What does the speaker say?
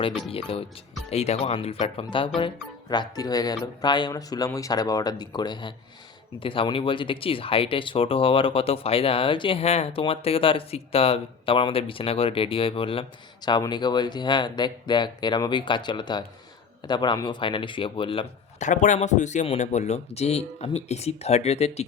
বেরিয়ে যেতে হচ্ছে। এই দেখো আন্দুল প্ল্যাটফর্ম। তারপরে রাত্রির হয়ে গেল প্রায়, আমরা শুলাম ওই 12:30টার দিক করে। হ্যাঁ, দিয়ে শ্রাবণী বলছে দেখছিস হাইটে ছোটো হওয়ারও কত ফায়দা। আমি বলছি হ্যাঁ, তোমার থেকে তো আর শিখতে হবে। তারপর আমাদের বিছানা করে রেডি হয়ে পড়লাম। শ্রাবণীকে বলছি হ্যাঁ দেখ দেখ এরমভাবেই কাজ চালাতে হয়। তারপর আমিও ফাইনালি শুয়ে পড়লাম। তারপরে আমার শুয়ে শুয়ে মনে পড়লো যে আমি এসি থার্ড রেতে।